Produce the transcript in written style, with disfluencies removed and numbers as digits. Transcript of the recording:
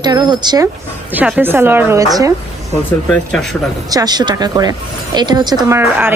এটারও হচ্ছে সাথে সালোয়ার রয়েছে। হোলসেল প্রাইস 400 টাকা। 400 টাকা করে। এটা হচ্ছে তোমার।